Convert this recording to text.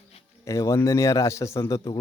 हे वंदनीय राष्ट्रसंत.